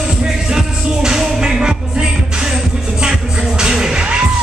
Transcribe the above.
Rex, dinosaur roar, make rappers hang themselves with the microphone board.